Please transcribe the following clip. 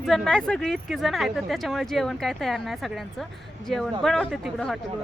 जण नाही, सगळी इतकी जण आहे, तर त्याच्यामुळे जेवण काय तयार नाही सगळ्यांचं. जेवण बनवते तिकडं हॉटेलवर.